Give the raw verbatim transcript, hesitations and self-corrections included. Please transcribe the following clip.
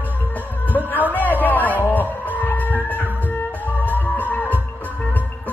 มึงเอาแน่ใช่ไหม